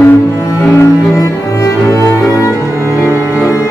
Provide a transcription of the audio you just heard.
(no speech)